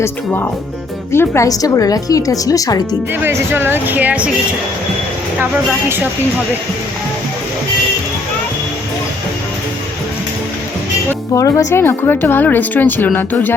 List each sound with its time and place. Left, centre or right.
1.1 s a woman's voice: left
1.5 s a woman's voice: left
3.2 s speech: right
11.3 s speech: left
11.7 s speech: left